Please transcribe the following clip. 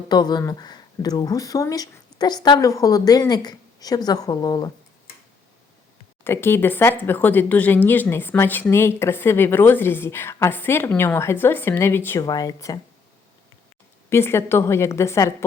Підготовлену другу суміш і теж ставлю в холодильник, щоб захололо. Такий десерт виходить дуже ніжний, смачний, красивий в розрізі, а сир в ньому геть зовсім не відчувається. Після того, як десерт